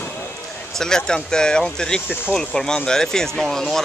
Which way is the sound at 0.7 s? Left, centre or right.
Centre.